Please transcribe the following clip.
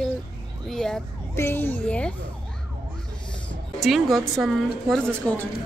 We are PF. Dean got some, what is this called?